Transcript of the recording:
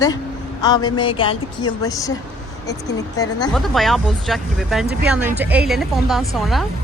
AVM'ye geldik yılbaşı etkinliklerine. Hava da bayağı bozacak gibi. Bence bir an önce eğlenip ondan sonra.